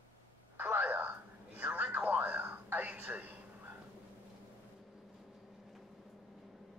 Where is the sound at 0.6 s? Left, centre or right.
Right.